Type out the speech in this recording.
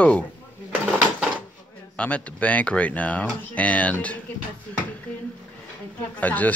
Oh, I'm at the bank right now, and I just